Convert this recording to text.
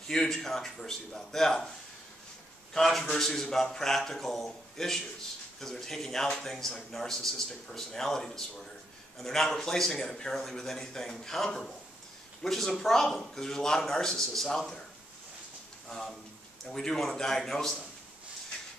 Huge controversy about that. Controversies about practical issues, because they're taking out things like narcissistic personality disorder, and they're not replacing it apparently with anything comparable, which is a problem, because there's a lot of narcissists out there. And we do want to diagnose them.